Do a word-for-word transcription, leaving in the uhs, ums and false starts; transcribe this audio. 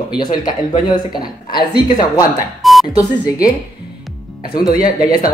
Y yo soy el, el dueño de ese canal, así que se aguantan. Entonces llegué al segundo día, ya había estado.